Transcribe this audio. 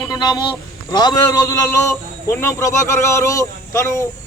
ఉంటున్నాము. రాబోయే రోజులలో పొన్నం ప్రభాకర్ గారు తను